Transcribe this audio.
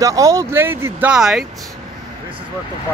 The old lady died. This is where to buy.